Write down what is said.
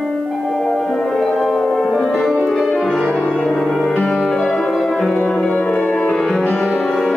(no speech)